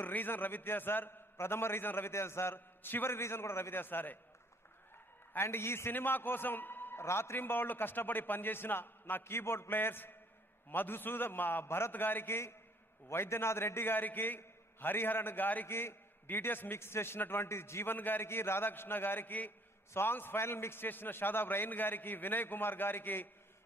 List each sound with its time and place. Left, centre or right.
0.0 s a man's voice: left
1.3 s a man's voice: left
5.4 s a man's voice: left
7.3 s a man's voice: left
11.6 s a man's voice: left
11.9 s a man's voice: left
14.0 s a man's voice: left
15.7 s a man's voice: left
17.9 s a man's voice: left
18.2 s a man's voice: left
19.9 s a man's voice: left